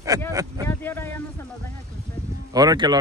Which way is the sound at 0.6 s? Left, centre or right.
Centre.